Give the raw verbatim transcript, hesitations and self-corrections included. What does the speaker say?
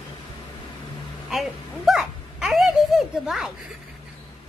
I, what? I already said goodbye.